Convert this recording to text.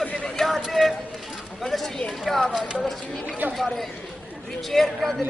Che vediate cosa significava, cosa significa fare ricerca delle